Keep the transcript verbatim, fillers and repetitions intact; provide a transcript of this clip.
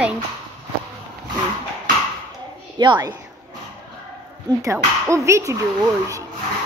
E olha, então, o vídeo de hoje.